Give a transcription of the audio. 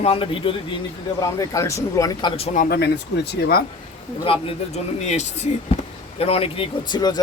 আমরা ভিডিওতে দিইনি, কিন্তু এবার আমরা এই কালেকশনগুলো অনেক কালেকশন আমরা ম্যানেজ করেছি। এবার আপনাদের জন্য নিয়ে এসেছি, কেন অনেক রিকোয়েস্ট ছিল যে।